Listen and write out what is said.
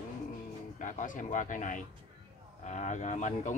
Đã có xem qua cây này. Mình cũng.